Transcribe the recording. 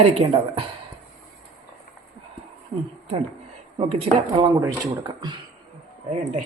അരയ്ക്കേണ്ടത്. നമുക്ക് ഇച്ചിരി വെള്ളം കൂടെ ഒഴിച്ച് കൊടുക്കാം. വേണ്ടേ?